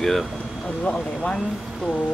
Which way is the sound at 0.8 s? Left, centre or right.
Left.